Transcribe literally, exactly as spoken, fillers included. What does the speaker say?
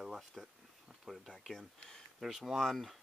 I left it. I put it back in. There's one.